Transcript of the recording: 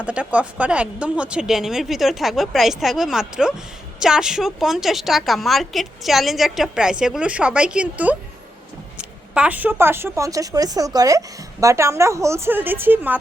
হাতাটা কফ করা, একদম হচ্ছে ডেনিমের ভিতরে থাকবে। প্রাইস থাকবে মাত্র 450 টাকা। মার্কেট চ্যালেঞ্জ একটা প্রাইস। এগুলো সবাই কিন্তু 500 550 করে সেল করে, বাট আমরা হোলসেল দিচ্ছি।